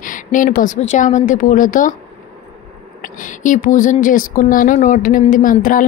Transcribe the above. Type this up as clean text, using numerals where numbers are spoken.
నేను పసుపు చామంతి పూలతో ఈ పూజను చేసుకున్నాను. 108 మంత్రాలు.